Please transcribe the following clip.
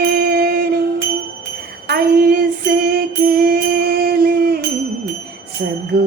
ऐसे केले. सद्गुरु.